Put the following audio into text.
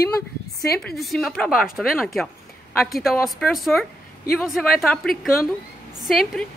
Sempre de cima para baixo, tá vendo aqui, ó? Aqui tá o aspersor e você vai estar aplicando sempre.